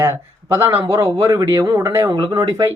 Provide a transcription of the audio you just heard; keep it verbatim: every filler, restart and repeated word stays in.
அப்பதான் நான் போகிற ஒவ்வொரு வீடியோவும் உடனே உங்களுக்கு நோட்டிஃபை.